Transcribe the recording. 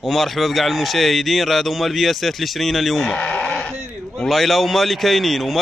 ومرحبا بكاع المشاهدين، راه هادو هما البياسات اللي شرينا اليوم. والله الا هما اللي كاينين هما.